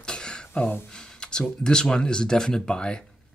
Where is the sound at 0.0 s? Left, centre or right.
Left.